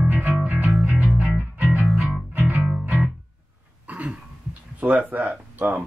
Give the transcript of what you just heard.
So that's that.